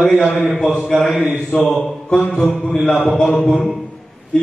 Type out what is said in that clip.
Laga yaabo inay cost garaynayso 50,000 ilaa 100,000.